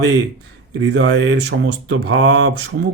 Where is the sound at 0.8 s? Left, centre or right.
Right.